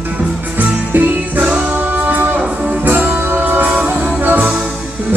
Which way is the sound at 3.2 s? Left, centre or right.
Right.